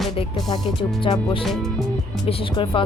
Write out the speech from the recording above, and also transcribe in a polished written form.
দেখতে থাকে চুপচাপ বসে, বিশেষ করে।